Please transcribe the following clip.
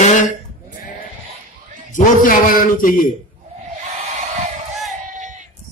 जोर से आवाज आनी चाहिए।